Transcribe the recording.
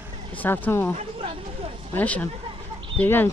Xisaabtamo meeshan deegaanka.